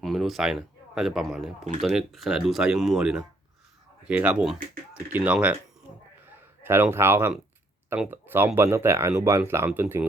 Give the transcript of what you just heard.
ผมไม่รู้ไซส์นะ น่าจะประมาณนี้ผมตอนนี้ขนาดดูไซส์ยังมัวเลยนะ โอเคครับผมจะกินน้องฮะ ใช้รองเท้าครับ ตั้งซ้อมบอลตั้งแต่อนุบาล3จนถึง